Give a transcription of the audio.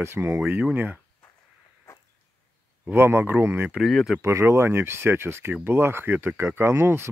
8 июня. Вам огромные приветы, пожелания всяческих благ. Это как анонс.